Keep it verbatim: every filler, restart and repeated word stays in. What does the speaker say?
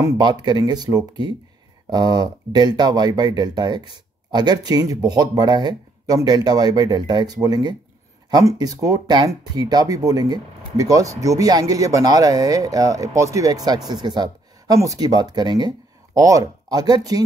हम बात करेंगे स्लोप की delta y by delta x। अगर चेंज बहुत बड़ा है तो हम delta y by delta x बोलेंगे। हम इसको टैन थीटा भी बोलेंगे, because जो भी एंगल ये बना रहा है positive x axis के साथ, हम उसकी बात करेंगे। और अगर चेंज।